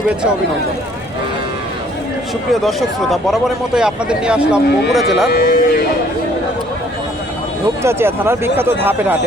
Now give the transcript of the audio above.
শুভেচ্ছা অভিনন্দন। সুপ্রিয় দর্শক শ্রোতা, বরাবরের মতোই আপনাদের নিয়ে আসলাম বগুড়া জেলার দুপচাঁচিয়া থানার বিখ্যাত ধাপের হাটে।